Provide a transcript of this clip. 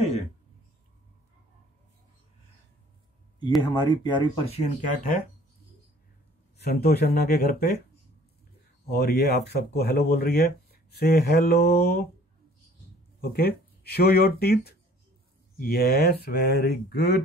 ये हमारी प्यारी पर्शियन कैट है संतोष अन्ना के घर पे, और ये आप सबको हेलो बोल रही है। Say hello, okay, show your teeth, yes, very good.